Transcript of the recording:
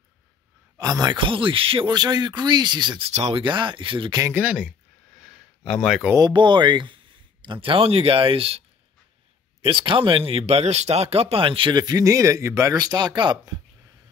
I'm like, holy shit, where's all your grease? He said, it's all we got. He said, we can't get any. I'm like, oh boy, I'm telling you guys, it's coming. You better stock up on shit. If you need it, you better stock up.